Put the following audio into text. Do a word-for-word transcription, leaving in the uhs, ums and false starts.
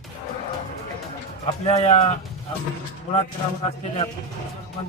आपल्या या मुळा तीरावर असलेल्या.